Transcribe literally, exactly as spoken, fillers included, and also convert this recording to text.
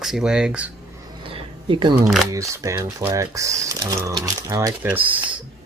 Legs. You can use Spanflex. Um, I like this.